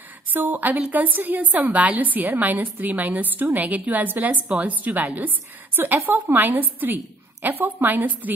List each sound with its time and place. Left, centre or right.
0.3 s a woman's voice: right